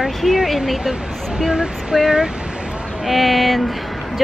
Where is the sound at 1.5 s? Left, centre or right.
Right.